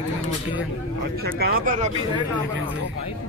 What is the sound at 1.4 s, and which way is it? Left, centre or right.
Speech, right.